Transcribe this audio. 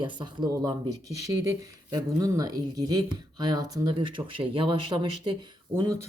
Yasaklı olan bir kişiydi ve bununla ilgili hayatında birçok şey yavaşlamıştı. Unut.